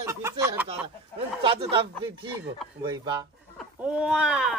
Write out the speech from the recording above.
你这样抓的，我抓住它屁股尾巴。哇！